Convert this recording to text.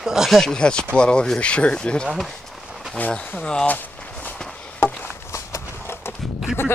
That's blood all over your shirt, dude. Yeah. Oh. Keep it.